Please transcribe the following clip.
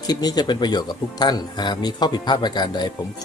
คลิปนี้จะเป็นประโยชน์กับทุกท่าน หากมีข้อผิดพลาดประการใดผมข